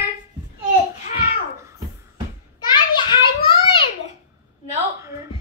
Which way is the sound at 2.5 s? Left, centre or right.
Centre.